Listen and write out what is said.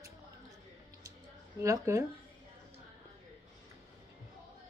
Laki.